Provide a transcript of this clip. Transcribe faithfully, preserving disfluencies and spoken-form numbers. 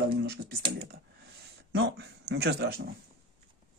Немножко с пистолета. Но ничего страшного.